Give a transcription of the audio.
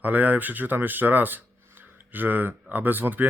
Ale ja je przeczytam jeszcze raz, że a bez wątpienia.